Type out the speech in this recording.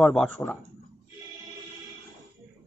বাসনা।